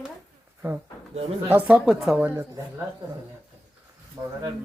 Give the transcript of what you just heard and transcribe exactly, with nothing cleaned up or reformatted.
हां, हा सापच चावल्यात.